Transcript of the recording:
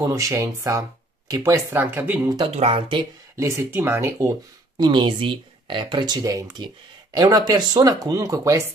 Conoscenza, che può essere anche avvenuta durante le settimane o i mesi precedenti. È una persona comunque questa.